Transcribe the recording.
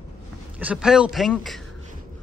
It's a pale pink.